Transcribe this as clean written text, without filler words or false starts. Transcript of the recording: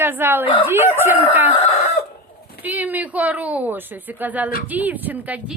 Казали, дівчинка. Ти мій хороший. Всі казали, дівчинка, дівчинка.